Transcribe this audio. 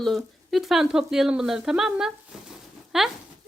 Lütfen toplayalım bunları, tamam mı? He?